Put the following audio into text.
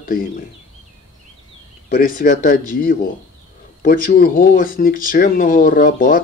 Пресвята Діво, почуй голос нікчемного раба.